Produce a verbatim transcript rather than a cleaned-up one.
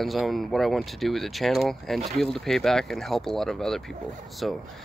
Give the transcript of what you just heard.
On what I want to do with the channel and to be able to pay back and help a lot of other people. So.